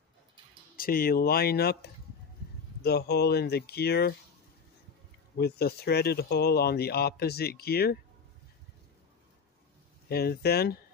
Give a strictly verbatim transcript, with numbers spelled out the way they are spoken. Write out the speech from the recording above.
till you line up the hole in the gear with the threaded hole on the opposite gear, and then